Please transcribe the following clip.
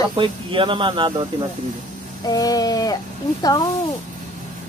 Ela foi guiando a manada ontem na trilha. Então,